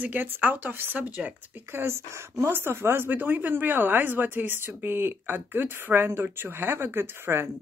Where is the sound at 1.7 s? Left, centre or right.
Right.